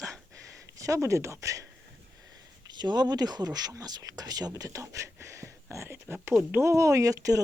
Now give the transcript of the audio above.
Все буде добре. Все буде хорошо, Мазулька, все буде добре. Зараз я тебе подою, як ти.